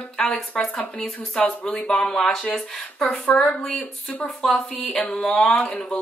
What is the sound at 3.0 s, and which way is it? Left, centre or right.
Speech, left.